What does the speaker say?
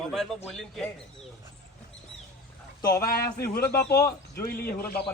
મોબાઈલમાં બોલીને કે. તો હવે આયા છે હુરત બાપો, જોઈ લઈએ હુરત બાપા.